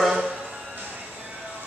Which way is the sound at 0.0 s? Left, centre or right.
Centre.